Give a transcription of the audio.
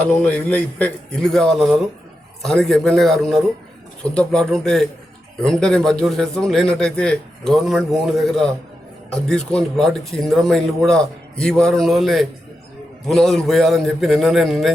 కాలంలో ఇల్లు ఇప్పుడే ఇల్లు కావాలన్నారు. స్థానిక ఎమ్మెల్యే గారు ఉన్నారు. సొంత ప్లాట్ ఉంటే వెంటనే మంజూరు చేస్తాం, లేనట్టయితే గవర్నమెంట్ భూముల దగ్గర అది తీసుకొని ప్లాట్ ఇచ్చి ఇందిరమ్మ ఇల్లు కూడా ఈ వారంలోనే పునాదులు పోయాలని చెప్పి నిన్ననే నిర్ణయం.